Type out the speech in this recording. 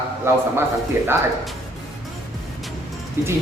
เราสามารถสังเกตได้ จริงๆ